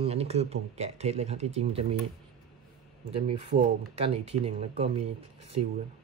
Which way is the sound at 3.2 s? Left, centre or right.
Right.